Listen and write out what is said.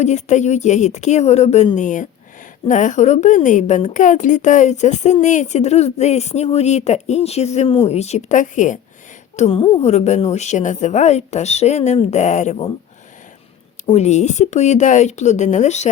Стають ягідки горобини. На горобиний бенкет злітаються синиці, дрозди, снігурі та інші зимуючі птахи. Тому горобину ще називають пташиним деревом. У лісі поїдають плоди не лише